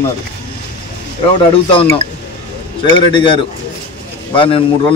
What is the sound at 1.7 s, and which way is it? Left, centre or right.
Speech, centre.